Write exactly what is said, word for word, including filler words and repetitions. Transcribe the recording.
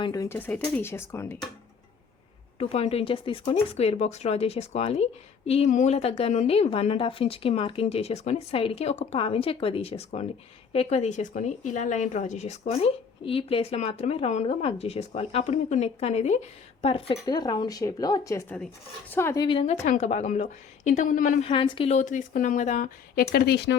Point two inches అయితే తీసేసుకోండి. Two point two inches తీసుకొని square box draw చేసేసుకోవాలి. ఈ మూల దగ్గర నుండి one and half ఇంచ్కి marking చేసేసుకొని సైడ్కి ఒక పావు ఇంచ్ ఎక్కువ తీసేసుకోండి. ఎక్కువ తీసేసుకొని ఇలా లైన్ డ్రా చేసేసుకొని ఈ ప్లేస్లో మాత్రమే రౌండ్గా మార్క్ చేసేసుకోవాలి. అప్పుడు మీకు నెక్ అనేది పర్ఫెక్ట్గా రౌండ్ షేప్లో వచ్చేస్తుంది. సో అదేవిధంగా చంక భాగంలో ఇంతకుముందు మనం హ్యాండ్స్కి లోతు తీసుకున్నాం కదా, ఎక్కడ తీసినాం?